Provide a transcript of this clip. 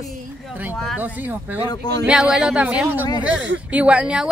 32 hijos pegó. Mi abuelo también. Igual mi abuelo.